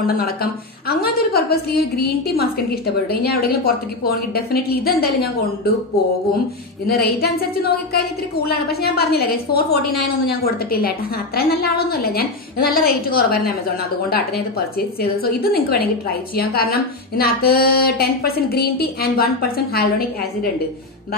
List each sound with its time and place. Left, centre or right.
0.0 s a woman's voice: left
6.9 s a woman's voice: left